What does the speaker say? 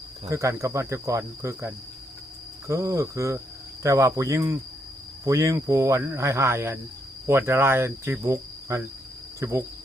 ครับ คือกันกับมันแต่ก่อนคือกัน คือ แต่ว่าผู้หญิงผู้อันฮ้ายๆ อันผู้อันตรายอันสิบุก อันสิบุก